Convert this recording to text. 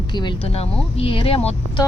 వెళ్తున్నాము. ఈ ఏరియా మొత్తం.